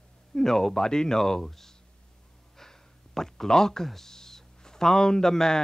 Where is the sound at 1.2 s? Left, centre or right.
Centre.